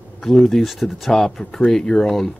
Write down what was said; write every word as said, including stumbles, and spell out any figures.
Glue these to the top or create your own.